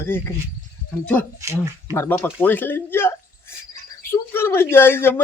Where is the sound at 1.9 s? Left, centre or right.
Centre.